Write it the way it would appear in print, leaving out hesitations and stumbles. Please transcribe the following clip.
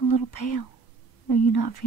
A little pale. Are you not feeling?